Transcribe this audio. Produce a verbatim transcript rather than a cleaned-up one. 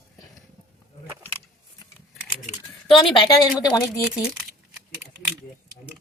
তো আমি ব্যাটার এর মধ্যে অনেক দিয়েছি।